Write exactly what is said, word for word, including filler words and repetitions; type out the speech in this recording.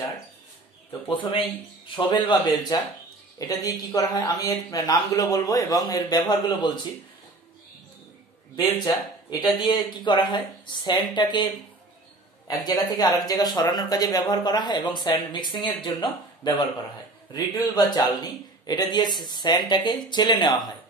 তো প্রথমেই শোভেল বা বেলচা, এটা দিয়ে কি করা হয় আমি এর নামগুলো বলবো এবং এর ব্যবহারগুলো বলছি। বেলচা, এটা দিয়ে কি করা হয়, স্যান্ডটাকে এক জায়গা থেকে আরেক জায়গা সরানোর কাজে ব্যবহার করা হয় এবং স্যান্ড মিক্সিং এর জন্য ব্যবহার করা হয়। রিডল বা চালনি, এটা দিয়ে স্যান্ডটাকে চেলে নেওয়া হয়।